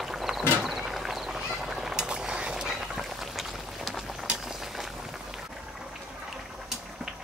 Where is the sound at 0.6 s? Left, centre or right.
Centre.